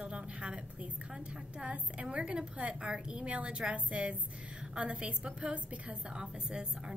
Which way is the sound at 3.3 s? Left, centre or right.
Right.